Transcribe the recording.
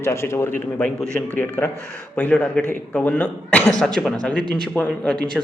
400च्या वरती तुम्ही buying position create करा. पहिलं टार्गेट हे 51,750, अगदी 300 पॉईंट 300.